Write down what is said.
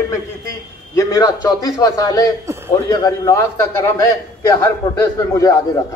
में की थी। ये मेरा 34वां साल है और ये गरीब नवाज का करम है कि हर प्रोटेस्ट में मुझे आगे रखा।